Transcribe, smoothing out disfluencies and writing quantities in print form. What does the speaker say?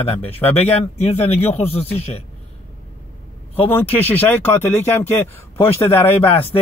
ندن بهش و بگن این زندگی خصوصیشه. خب اون کشیشای کاتولیک هم که پشت درای بسته.